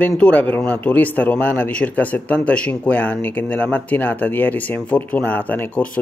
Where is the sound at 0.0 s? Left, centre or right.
Centre.